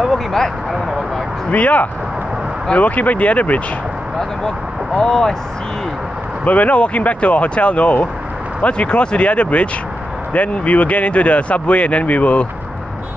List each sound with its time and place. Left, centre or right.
0.1 s speech: centre
1.5 s speech: left
5.0 s speech: centre
6.4 s speech: left